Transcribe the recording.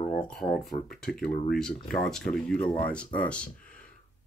We're all called for a particular reason. God's going to utilize us.